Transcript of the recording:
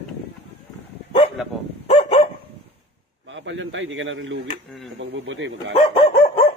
Sila po. Makapal yan tayo, hindi ka na rin lugi. Sa pagbubuti, magkano.